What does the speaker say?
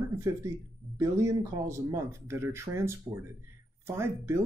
150 billion calls a month that are transported. 5 billion.